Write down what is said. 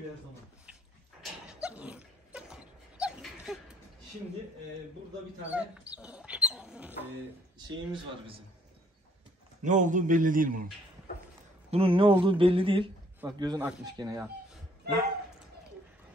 Şimdi burada bir tane şeyimiz var bizim. Ne olduğu belli değil bunun. Bunun ne olduğu belli değil. Bak gözün akmış gene ya.